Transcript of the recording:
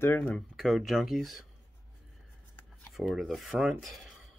There, them code junkies. Four to the front.